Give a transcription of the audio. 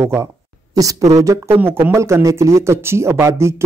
होगा। इस प्रोजेक्ट को मुकम्मल करने के लिए कच्ची आबादी के।